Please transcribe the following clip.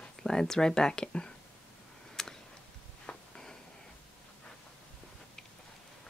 Slides right back in.